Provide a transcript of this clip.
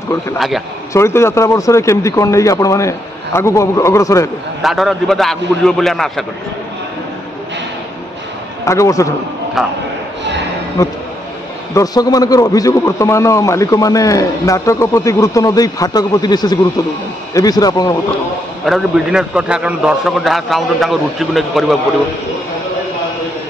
କରିଥିଲା। ଆଜ୍ଞା। ଚଳିତ ଯାତ୍ରା ବର୍ଷରେ କେମିତି କ'ଣ ନେଇକି ଆପଣମାନେ ଆଗକୁ ଅଗ୍ରସର ହେବେ? ତାଠାରୁ ଯିବା ଆଗକୁ ଯିବ ବୋଲି ଆମେ ଆଶା କରୁଛୁ। ଆଗ ବର୍ଷ ଠାରୁ? ହଁ। ଦର୍ଶକମାନଙ୍କର ଅଭିଯୋଗ, ବର୍ତ୍ତମାନ ମାଲିକମାନେ ନାଟକ ପ୍ରତି ଗୁରୁତ୍ୱ ନ ଦେଇ ଫାଟକ ପ୍ରତି ବିଶେଷ ଗୁରୁତ୍ୱ ଦେଉଛନ୍ତି। ଏ ବିଷୟରେ ଆପଣଙ୍କର ମତ? ଏଇଟା ହେଉଛି ବିଜନେସ୍ କଥା, କାରଣ ଦର୍ଶକ ଯାହା ଚାହୁଁଛନ୍ତି ତାଙ୍କ ରୁଚିକୁ ନେଇକି କରିବାକୁ ପଡ଼ିବ।